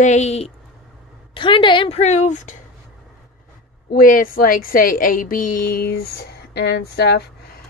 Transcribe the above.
They kind of improved with, like, say, ABs and stuff.